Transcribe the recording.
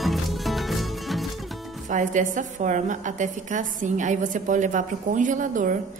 Faz dessa forma até ficar assim, aí você pode levar pro congelador.